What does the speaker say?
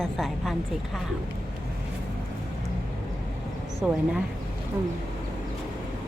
สายพันธุ์สีขาว สวยนะ